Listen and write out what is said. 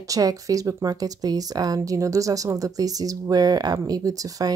Check Facebook Marketplace, and you know, those are some of the places where I'm able to find.